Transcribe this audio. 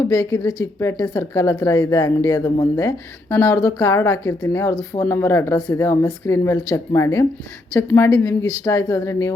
ಬೇಕಿದ್ರೆ ಚಿಕ್ಕಪೇಟೆ ಸರ್ಕಲ್ ಹತ್ರ ಇದೆ ಅಂಗಡಿ. ಅದು ಮುಂದೆ ನಾನು ಅವ್ರದ್ದು ಕಾರ್ಡ್ ಹಾಕಿರ್ತೀನಿ, ಅವ್ರದ್ದು phone number, address ಇದೆ. ಒಮ್ಮೆ ಸ್ಕ್ರೀನ್ ಮೇಲೆ ಚೆಕ್ ಮಾಡಿ. ಚೆಕ್ ಮಾಡಿ ನಿಮ್ಗೆ ಇಷ್ಟ ಆಯಿತು ಅಂದರೆ ನೀವು.